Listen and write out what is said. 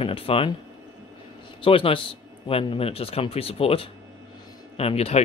Printed fine. It's always nice when miniatures come pre-supported. You'd hope.